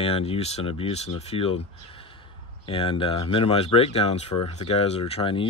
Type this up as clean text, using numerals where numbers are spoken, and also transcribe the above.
Use and abuse in the field and minimize breakdowns for the guys that are trying to